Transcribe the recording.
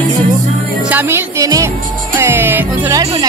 Yamil tiene un celular con una